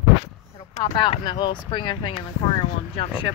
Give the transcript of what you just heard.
It'll pop out and that little springer thing in the corner will jump ship.